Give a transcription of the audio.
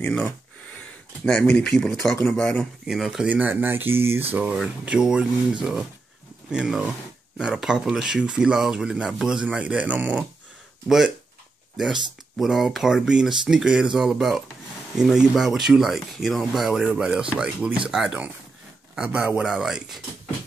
You know, not many people are talking about them, you know, because they're not Nikes or Jordans or, you know, not a popular shoe. Fila's really not buzzing like that no more. But that's what all part of being a sneakerhead is all about. You know, you buy what you like. You don't buy what everybody else like. Well, at least I don't. I buy what I like.